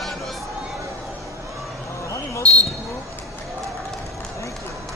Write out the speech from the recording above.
Honey mustard's cool. Thank you.